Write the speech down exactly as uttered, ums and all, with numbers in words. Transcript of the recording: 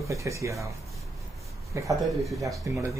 છે શિયાળામાં, એટલે ખાતા જ રહીશું જ્યાં સુધી મળે.